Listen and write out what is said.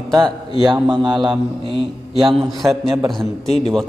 Yang mengalami yang haidnya berhenti di waktu.